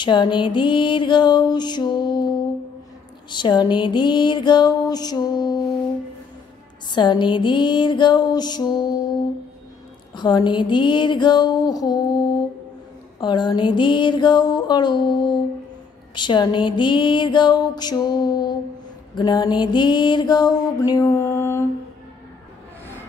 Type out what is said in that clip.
શને દીર્ઘ શુ, શને દીર્ઘ શુ, સને દીર્ઘ શુ, હને દીર્ઘ હુ, અળને દીર્ઘ અળુ, ક્ષને દીર્ઘ ક્ષુ, જ્ઞને દીર્ઘ જ્ઞુ.